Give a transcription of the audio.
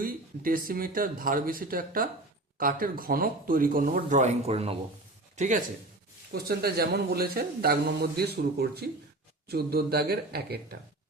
Decimetre ধার বিশিষ্ট একটা কাঠের ঘনক তৈরি করে নেবো, ড্রয়িং করে নেবো। ঠিক আছে, কোশ্চেনটা যেমন বলেছে দাগ নম্বর দিয়ে শুরু করছি, 14 দাগের একেরটা।